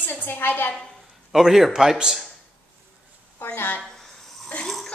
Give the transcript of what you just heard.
And say hi, Dad. Over here, Pipes. Or not.